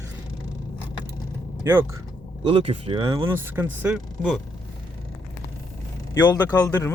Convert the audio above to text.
Yok. Ilık üflüyor. Yani bunun sıkıntısı bu. Yolda kaldırır mı?